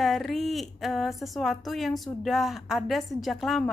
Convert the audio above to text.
Dari sesuatu yang sudah ada sejak lama.